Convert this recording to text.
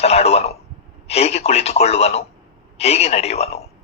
ಮಾತನಾಡುವನು? ಹೇಗೆ ಕುಳಿತುಕೊಳ್ಳುವನು? ಹೇಗೆ ನಡೆಯುವನು?